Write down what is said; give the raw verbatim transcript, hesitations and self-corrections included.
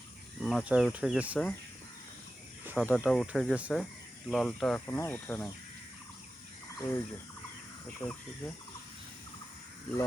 মাচায় উঠে গেছে, সাদাটা উঠে গেছে, লালটা এখনো উঠে নাই। এই যে এটা হচ্ছে যে।